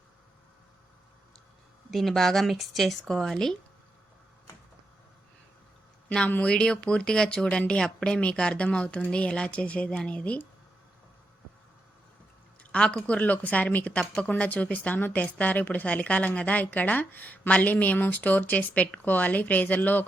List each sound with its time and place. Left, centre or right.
1.9 s speech: centre
6.1 s a man's voice: centre
12.7 s a woman's voice: centre